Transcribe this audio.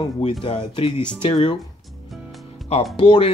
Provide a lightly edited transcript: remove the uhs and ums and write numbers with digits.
With 3D stereo. Port.